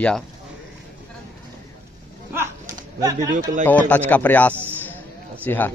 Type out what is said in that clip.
या वीडियो को लाइक तो टच का प्रयास। जी हाँ।